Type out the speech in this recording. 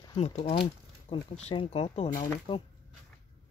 Một tổ ong, còn các xem có tổ nào đấy không.